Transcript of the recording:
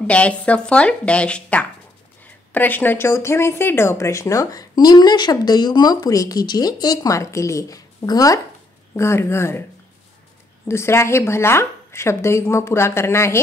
Dash सफल dash ता। प्रश्न चौथे में से ड प्रश्न, निम्न शब्द युग्म पूरे कीजिए 1 मार्क के लिए। घर घर घर। दूसरा है भला, शब्द युग्म पूरा करना है।